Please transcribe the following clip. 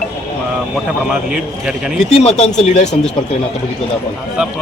मोठ्या प्रमाणात लीड या ठिकाणी. किती मतांचं लीड आहे संदेश पारकर यांना आता बघितलं तर आपण? आता.